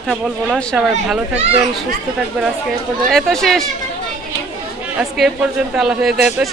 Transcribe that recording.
কথা বলবো না, সবাই ভালো থাকবেন, সুস্থ থাকবেন। আজকে এই পর্যন্ত, এত শেষ, আজকে এই পর্যন্ত, আল্লাহ হাফেজ। এত।